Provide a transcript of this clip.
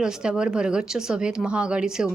रस्त्यावर भरगच्च सभेत महाआघाडीचे.